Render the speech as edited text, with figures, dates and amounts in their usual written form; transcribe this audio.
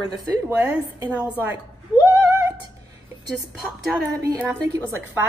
Where the food was, and I was like, what? It just popped out at me, and I think it was like 5.